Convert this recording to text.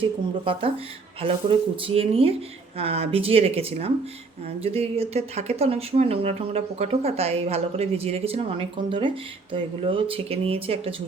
কুমড়ো পাতা ভালো করে কুচিয়ে নিয়ে ভিজিয়ে রেখেছিলাম। যদি এতে থাকে তো অনেক সময় নোংরা টোংরা পোকা টোকা, তাই ভালো করে ভিজিয়ে রেখেছিলাম অনেকক্ষণ ধরে। তো এগুলো ছেঁকে নিয়েছি একটা।